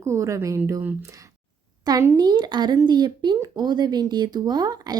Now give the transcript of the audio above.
கூற வேண்டும். தண்ணீர் அருந்திய பின் ஓத வேண்டிய துவா.